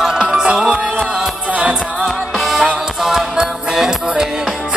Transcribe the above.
สวยงามเธอชาติดังสวรรค์เมืองเพชรบุรี